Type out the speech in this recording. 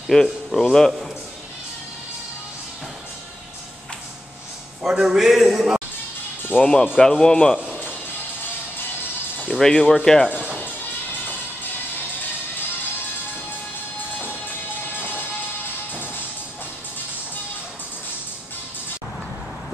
Good. Roll up. For the reason. Warm up. Gotta warm up. Get ready to work out.